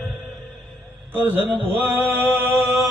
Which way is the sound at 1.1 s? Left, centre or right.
Right.